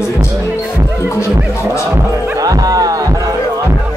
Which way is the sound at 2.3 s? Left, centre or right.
Right.